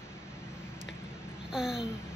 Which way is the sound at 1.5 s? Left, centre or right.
Centre.